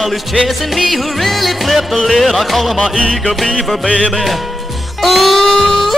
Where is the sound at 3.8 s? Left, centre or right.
Left.